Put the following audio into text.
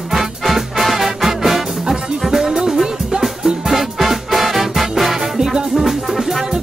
I she follow with that. Leave our home.